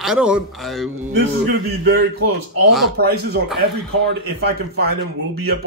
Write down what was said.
This is going to be very close. All the prices on every card, if I can find them, will be up